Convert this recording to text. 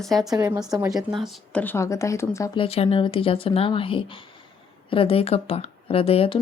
कसे आहात सगळे? मस्त मजेत ना? तर स्वागत आहे तुमचं आपल्या चॅनलवरती, ज्याचं नाव आहे हृदय कप्पा. हृदयातून.